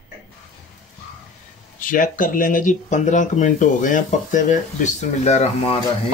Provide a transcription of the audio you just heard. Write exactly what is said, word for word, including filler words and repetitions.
Check कर लेंगे जी, पंद्रह मिनट हो गए हैं पकते हुए। बिस्मिल्लाहिर्रहमानिर्रहीम।